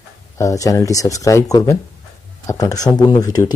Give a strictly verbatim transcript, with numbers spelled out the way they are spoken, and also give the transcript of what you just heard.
চ্যানেলটি সাবস্ক্রাইব করবেন। আপনারা সম্পূর্ণ ভিডিওটি।